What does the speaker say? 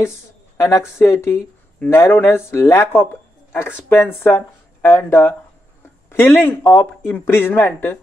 Anxiety, narrowness, lack of expansion and feeling of imprisonment.